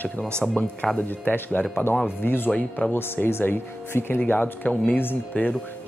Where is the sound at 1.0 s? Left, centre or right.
Left.